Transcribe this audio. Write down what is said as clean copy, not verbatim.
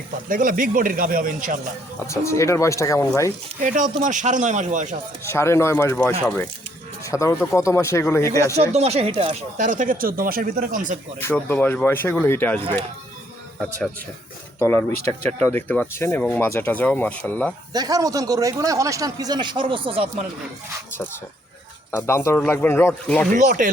পাতলা, এগুলো বিগ বডির গাভী হবে ইনশাল্লাহ। আচ্ছা আচ্ছা, এটার বয়সটা কেমন ভাই? এটাও তোমার 9.5 মাস বয়স আছে। 9.5 মাস বয়স হবে। সাধারণত কত মাসে এগুলো হিটে আসে? এগুলো 14 মাসে হিটে আসে, 13 থেকে 14 মাসের ভিতরে কনসেপ্ট করে। 14 মাস বয়সে এগুলো হিটে আসবে। আচ্ছা আচ্ছা, তলার স্ট্রাকচারটাও দেখতে পাচ্ছেন এবং মাজা টাজাও মার্শাল্লাহ। দেখার মতন গরু এগুলো, হলস্টাইন ফ্রিজিয়ানের সর্বোচ্চ জাতমানের গরু। আচ্ছা আচ্ছা, আর দাম তো লাগবেন লটে? লটে।